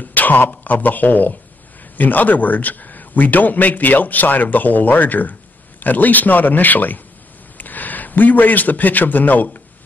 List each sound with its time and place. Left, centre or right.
0.0 s a man's voice: left